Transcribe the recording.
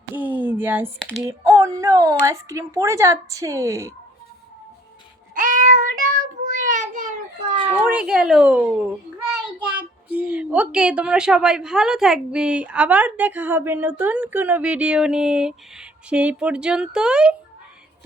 এই যে আইসক্রিম, ও no, ice cream পড়ে যাচ্ছে, পড়ে গেল। ওকে, তোমরা সবাই ভালো থাকবে, আবার দেখা হবে নতুন কোনো ভিডিও নিয়ে। সেই পর্যন্তই।